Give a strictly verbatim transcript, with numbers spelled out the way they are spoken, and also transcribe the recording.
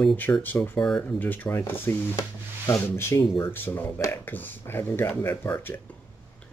Shirt so far. I'm just trying to see how the machine works and all that, 'cause I haven't gotten that part yet.